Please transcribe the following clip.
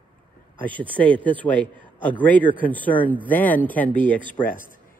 I should say it this way, a greater concern than can be expressed.